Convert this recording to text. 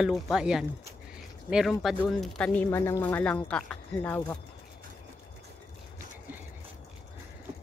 Lupa yan. Meron pa doon taniman ng mga langka, lawak.